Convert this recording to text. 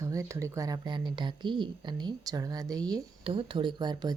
હવે થોડીક વાર આપણે આને ઢાંકી અને ચડવા દઈએ. તો થોડીક વાર પછી.